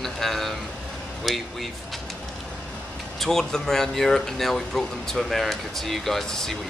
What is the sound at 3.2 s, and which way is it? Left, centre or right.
Speech, centre.